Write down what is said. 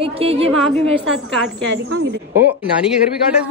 एक केक ये वहाँ भी मेरे साथ काट के आया, दिखाऊंगी। ओ नानी के घर भी काटा।